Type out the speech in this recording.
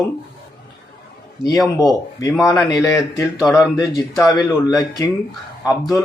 நியம்போ விமான நிலையத்தில் தொடர்ந்து ஜித்தாவில் உள்ள கிங் அப்துல்.